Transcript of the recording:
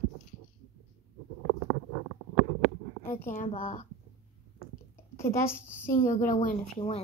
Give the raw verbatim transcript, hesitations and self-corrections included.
Okay, I'm back. Okay, that's the thing you're gonna win if you win.